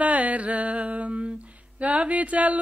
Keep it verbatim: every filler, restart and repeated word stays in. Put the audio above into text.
Terra. Gavitello.